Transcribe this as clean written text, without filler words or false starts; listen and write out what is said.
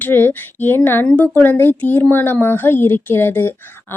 என் அன்பு குழந்தை தீர்மானமாக இருக்கிறது.